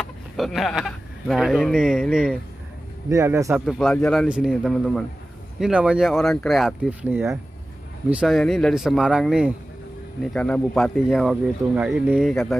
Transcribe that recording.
Nah, Nah, gitu. Ini ada satu pelajaran di sini teman-teman. Ini namanya orang kreatif nih ya. Misalnya ini dari Semarang nih. Ini karena bupatinya waktu itu nggak ini, kata.